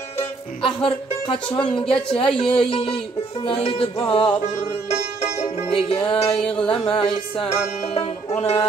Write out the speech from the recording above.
Axir qachongacha uxlaydi Bobur? Nega yig'lamaysan, ona?